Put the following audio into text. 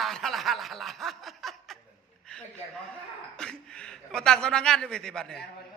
ลาลาลา มาตั้งสำนักงานอยู่พี้ติบัดนี้